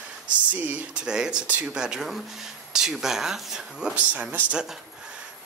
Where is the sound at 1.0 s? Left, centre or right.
Centre.